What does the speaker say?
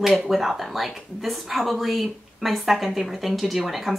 Live without them. Like, this is probably my second favorite thing to do when it comes